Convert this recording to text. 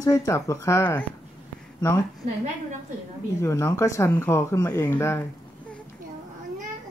ช่วยจับหรอกค่ะ น้อง ไหนแม่ดูหนังสือนะเบียร์ อยู่น้องก็ชันคอขึ้นมาเองได้ เดี๋ยวเอาหน้า